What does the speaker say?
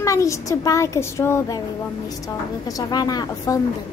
Managed to buy a strawberry one this time because I ran out of fondant.